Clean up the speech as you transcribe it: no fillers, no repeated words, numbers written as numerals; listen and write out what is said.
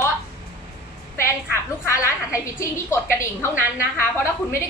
แฟนคลับลูกค้าร้านหทัยฟิชชิ่งที่กดกระดิ่งเท่านั้นนะคะ เพราะถ้าคุณไม่ได้